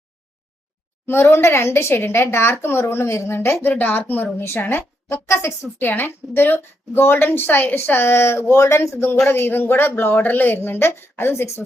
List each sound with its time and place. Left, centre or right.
1.0 s a woman's voice: left
5.3 s speech: left
5.9 s a woman's voice: left
9.2 s a woman's voice: left